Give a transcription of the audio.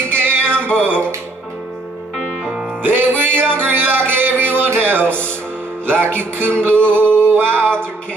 Gamble. They were younger like everyone else, like you can blow out their.